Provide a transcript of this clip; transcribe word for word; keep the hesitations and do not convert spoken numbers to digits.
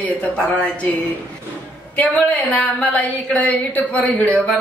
येतं फराळाचे. त्यामुळे ना मला इकडे युट्यूबवर व्हिडिओ.